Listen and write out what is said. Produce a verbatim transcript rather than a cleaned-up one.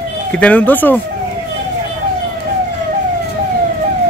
कितने दूँ? दो सौ।